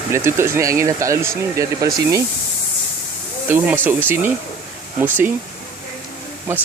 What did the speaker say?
Bila tutup sini, angin dah tak lalu sini, dia daripada sini terus masuk ke sini, musing.